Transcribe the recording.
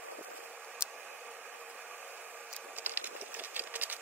(no speech)